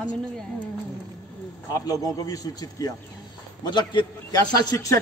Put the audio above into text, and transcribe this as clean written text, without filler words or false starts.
आप लोगों को भी सूचित किया, मतलब कि कैसा शिक्षक।